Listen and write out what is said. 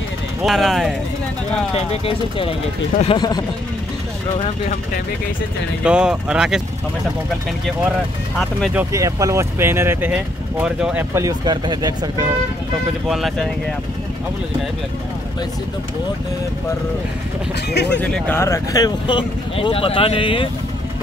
वो आ रहा है। हम टेम्पे कैसे चढ़ेंगे फिर? प्रोग्राम पे हम टेम्पे कैसे चढ़ेंगे? तो राकेश हमेशा गॉगल पहन के और हाथ में जो कि एप्पल वॉच पहने रहते हैं और जो एप्पल यूज़ करते हैं, देख सकते हो। तो कुछ बोलना चाहेंगे आप? पैसे तो बहुत है, पर वो ने कहाँ रखा है वो पता नहीं है।